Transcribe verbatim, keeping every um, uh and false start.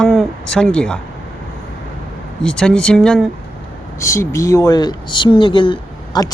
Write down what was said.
황선기가 이천이십 년 십이월 십육일.